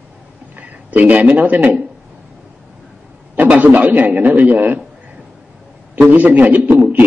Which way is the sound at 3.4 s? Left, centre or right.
Right.